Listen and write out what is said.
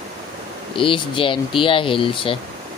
East Jaintia Hills.